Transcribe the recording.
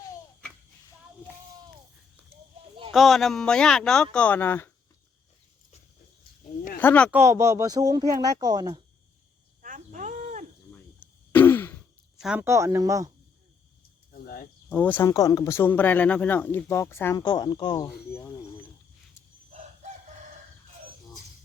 ก่อนน่ะบ่ยากดอกก่อนน่ะ ท่านว่าก่อบ่สูงเพียงได้ก่อนน่ะ สามก้อน สามก้อนหนึ่งบ่ ทำไร โอ้สามก้อนก็บ่สูงปานใดแล้วเนาะพี่น้องอิฐบล็อกสามก้อนก็ เดียวหนึ่ง